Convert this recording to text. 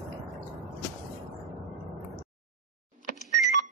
(no speech)